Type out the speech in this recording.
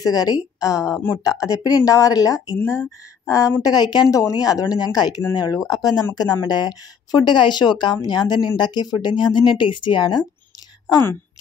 കറി, മുട്ട. അതെപ്പോഴും ഉണ്ടാവാറില്ല. ഇന്ന് മുട്ട കഴിക്കാൻ തോന്നി, അതുകൊണ്ട് ഞാൻ കഴിക്കുന്നതേ ഉള്ളൂ. അപ്പം നമുക്ക് നമ്മുടെ ഫുഡ് കഴിച്ചു നോക്കാം. ഞാൻ തന്നെ ഉണ്ടാക്കിയ ഫുഡ് ഞാൻ തന്നെ ടേസ്റ്റ് ചെയ്യാണ്.